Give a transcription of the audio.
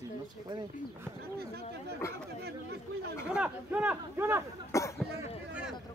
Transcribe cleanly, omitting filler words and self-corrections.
No se puede. ¡Yona! ¡Yona! ¡Yona!